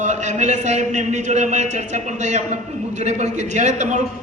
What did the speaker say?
MLA સાહેબને એમની જોડે અમારે ચર્ચા પણ થઈ, આપણા પ્રમુખ જોડે પણ, કે જ્યારે તમારું